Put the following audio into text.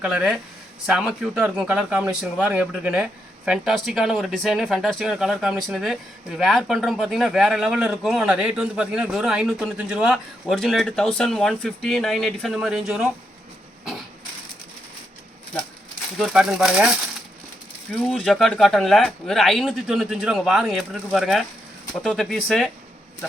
Colour செம க்யூட்டாக இருக்கும். கலர் காம்பினேஷனுக்கு பாருங்க எப்படி இருக்குன்னு. ஃபென்டாஸ்டிக்கான ஒரு டிசைனு, ஃபென்டாஸ்டிக்கான கலர் காம்பினேஷன் இது. இது வேர் பண்ணுறோம் பார்த்தீங்கன்னா வேறு லெவலில் இருக்கும். ஆனால் ரேட் வந்து பார்த்தீங்கன்னா வெறும் 595 ரூபா. Original rate 1150, 985 இந்த மாதிரி ரேஞ்ச் வரும். இந்தா, இது ஒரு பேட்டர்ன் பாருங்கள். பியூர் ஜக்கார்டு காட்டனில் வெறும் 595 ரூபா. அங்கே பாருங்க எப்படி இருக்கு பாருங்க. ஒத்த ஒத்த பீஸு.